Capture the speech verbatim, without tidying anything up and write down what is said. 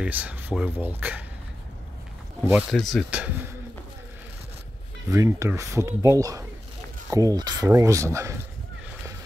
Place for a walk. What is it? Winter football? Cold, frozen.